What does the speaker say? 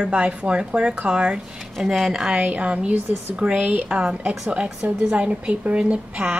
By 4 1/4 card, and then I used this gray XOXO designer paper in the pack.